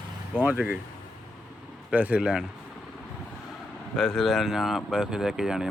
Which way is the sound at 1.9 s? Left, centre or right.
Centre.